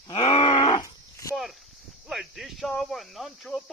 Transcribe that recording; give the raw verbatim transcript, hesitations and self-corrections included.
لڈی شاہ ونان چھُ۔